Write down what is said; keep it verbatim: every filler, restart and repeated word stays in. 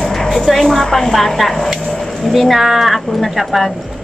Ito ay mga pangbata. Hindi na ako nakapag